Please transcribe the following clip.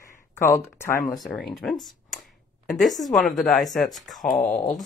called Timeless Arrangements. And this is one of the die sets called